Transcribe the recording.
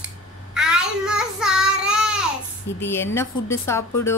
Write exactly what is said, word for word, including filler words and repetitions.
ஆல்மோசாரஸ். இது என்ன ஃபுட்டு சாப்பிடும்?